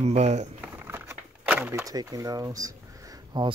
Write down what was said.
But I'll be taking those.